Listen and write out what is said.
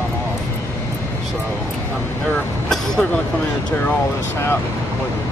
Off. So, I mean, they're going to come in and tear all this out and completely.